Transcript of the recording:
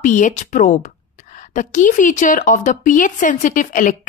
pH probe. The key feature of the pH sensitive electrode